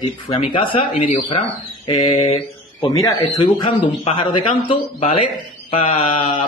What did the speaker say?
Fui a mi casa y me dijo: Fran, pues mira, estoy buscando un pájaro de canto, ¿vale?